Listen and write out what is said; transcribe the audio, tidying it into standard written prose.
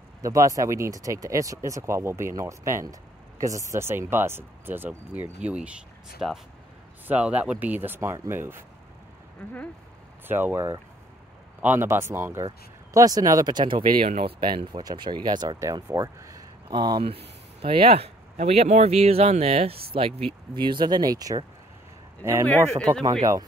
The bus that we need to take to Issaquah will be in North Bend, because it's the same bus. It does a weird U-y stuff. So that would be the smart move. So we're on the bus longer. Plus another potential video in North Bend, which I'm sure you guys are down for. But yeah, and we get more views on this, like views of the nature, and more for Pokemon Go.